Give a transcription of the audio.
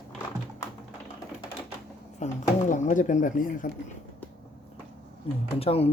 ฝั่งข้างหลังก็จะเป็นแบบนี้นะครับ เป็นช่อง